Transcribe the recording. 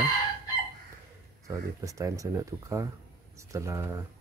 So ni first time saya nak tukar setelah.